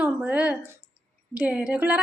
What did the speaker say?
நோன்பு ரெகுலராக.